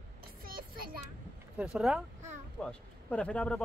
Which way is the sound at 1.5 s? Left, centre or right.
Centre.